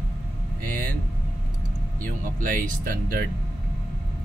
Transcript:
And yung apply standard.